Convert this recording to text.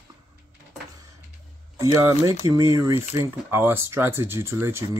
You are making me rethink our strategy to letting.